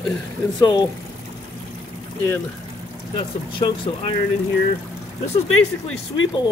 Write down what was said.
And so, and got some chunks of iron in here. This is basically Sweepovac